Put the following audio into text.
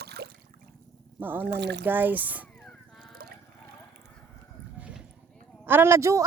Mao na ni, guys. Ara ladyo.